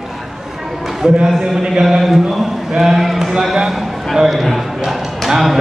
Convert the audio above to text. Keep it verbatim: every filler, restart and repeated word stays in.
Berhasil meninggalkan gunung dan silakan. Oh iya. Nah.